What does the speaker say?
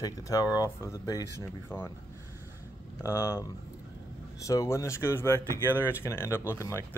Take the tower off of the base and it'll be fine. So when this goes back together, it's going to end up looking like